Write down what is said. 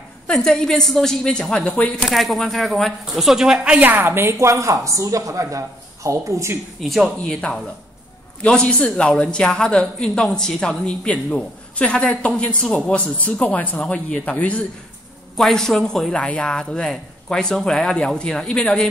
那你在一边吃东西一边讲话，你的会开开关关开开关关，有时候就会哎呀没关好，食物就跑到你的喉部去，你就噎到了。尤其是老人家，他的运动协调能力变弱，所以他在冬天吃火锅时吃贡丸常常会噎到，尤其是乖孙回来呀，对不对？乖孙回来要聊天啊，一边聊天。